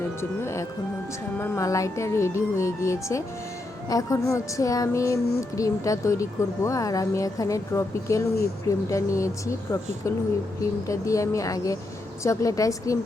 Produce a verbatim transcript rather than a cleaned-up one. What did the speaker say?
জন্য। এখন হচ্ছে আমার মালাইটা রেডি হয়ে গিয়েছে। এখন হচ্ছে আমি ক্রিমটা তৈরি করব। আর আমি এখানে ট্রপিক্যাল হুইপ ক্রিমটা নিয়েছি। ট্রপিক্যাল হুইপ ক্রিমটা দিয়ে আমি আগে chocolate ice cream.